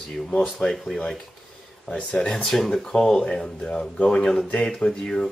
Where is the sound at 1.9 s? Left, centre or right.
Centre.